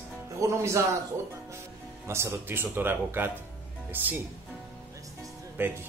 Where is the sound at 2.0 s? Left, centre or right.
Right.